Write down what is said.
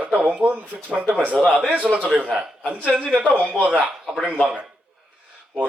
கரெக்டாக 9 ஃபிக்ஸ் பண்ணிட்டோமே சார், அதே சொல்ல சொல்லிருங்க. 5 5 கேட்டால் 9 தான் அப்படின்பாங்க. ஒரு.